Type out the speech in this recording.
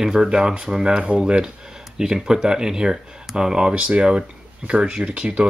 Invert down from a manhole lid. You can put that in here. Obviously, I would encourage you to keep those.